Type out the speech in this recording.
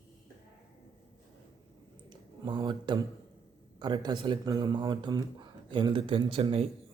மாவட்டம் கரெக்டாக செலக்ட் பண்ணுங்கள். மாவட்டம் எங்களுது தென் சென்னை.